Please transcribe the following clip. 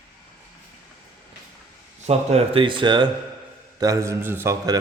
Sağ tərəfdə isə dəhlizimizin sağ tərəfində.